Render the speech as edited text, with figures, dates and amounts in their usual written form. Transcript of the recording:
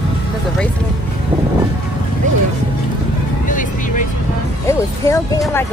There's a racing. Big. Really speed racing. It was tailgating like